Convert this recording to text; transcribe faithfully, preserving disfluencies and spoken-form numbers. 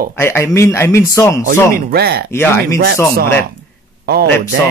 I I mean I mean song. song. Oh, You mean rap? You Yeah, I mean song, rap song. Rap. Rap Oh, damn.